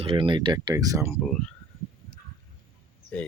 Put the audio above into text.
ধরেন এইটা একটা এক্সাম্পল। এই।